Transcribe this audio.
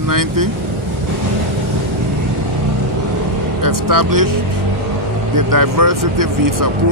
Established the Diversity Visa.